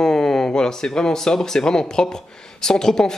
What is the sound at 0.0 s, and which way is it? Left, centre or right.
Speech, centre.